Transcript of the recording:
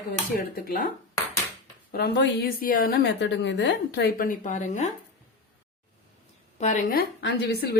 வச்சு எடுத்துக்கலாம். ரொம்ப ஈஸியான மெத்தடுங்க இது. ட்ரை பண்ணி பாருங்க. பாருங்க, 5 விசில்.